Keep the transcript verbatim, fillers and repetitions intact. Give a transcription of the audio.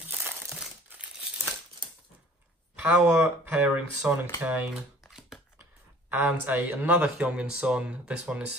Power pairing Son and Kane. And a another Heung-min Son. This one is